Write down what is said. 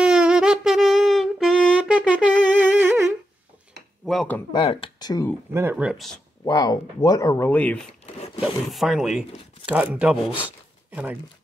Welcome back to Minute Rips. Wow, what a relief that we've finally gotten doubles, and I